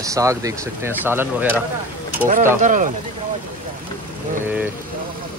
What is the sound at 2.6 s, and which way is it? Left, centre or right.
Speech, right.